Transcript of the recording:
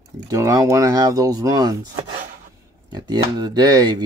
You do not want to have those runs. At the end of the day, if you